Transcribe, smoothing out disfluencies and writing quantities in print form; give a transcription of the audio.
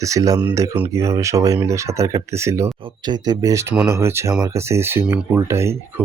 ছিলাম, দেখুন কিভাবে সবাই মিলে সাঁতার কাটতেছিল। সবচাইতে বেস্ট মনে হয়েছে আমার কাছে এই সুইমিং পুলটাই। খুব।